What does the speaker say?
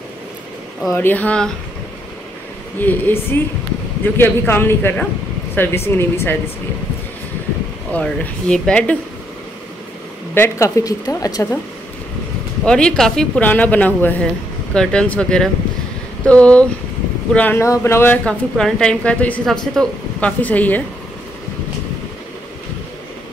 और यहाँ ये एसी जो कि अभी काम नहीं कर रहा, सर्विसिंग नहीं हुई शायद इसलिए। और ये बेड काफ़ी ठीक था, अच्छा था। और ये काफ़ी पुराना बना हुआ है, कर्टन्स वगैरह तो पुराना बना हुआ है, काफ़ी पुराने टाइम का है, तो इस हिसाब से तो काफ़ी सही है।